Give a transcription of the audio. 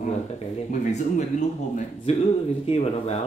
Cất cánh lên. Mình phải giữ nguyên cái nút home đấy. Giữ đến khi mà nó báo.